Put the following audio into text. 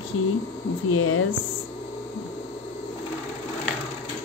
Aqui o viés.